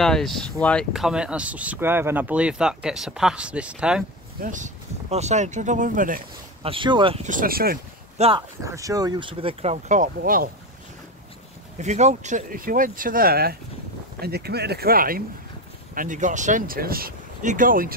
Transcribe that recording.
Guys, like, comment and subscribe, and I believe that gets a pass this time. Yes. Well, I say, just one minute. I'm sure, just a showing that I'm sure used to be the Crown Court, but well, if you went to there and you committed a crime and you got sentenced, you go into